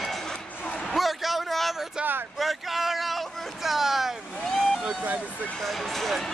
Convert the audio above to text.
We're going to overtime! We're going to overtime! Look, 96-96.